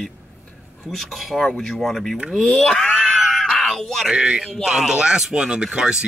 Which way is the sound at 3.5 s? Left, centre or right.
Centre.